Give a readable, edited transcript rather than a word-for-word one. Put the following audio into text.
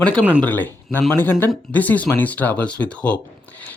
வணக்கம் நண்பர்களே, நான் Manikandan. This is Mani's Travels with Hope.